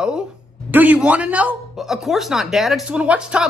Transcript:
Do you want to know? Of course not, Dad. I just want to watch Top